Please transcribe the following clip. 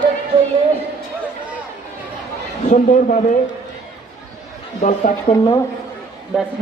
41। সুন্দরভাবে দল কাজ করলো।